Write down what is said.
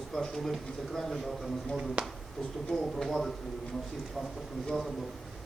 З 1 липня це крайня дата, ми зможемо поступово провадити на всіх транспортних засобах.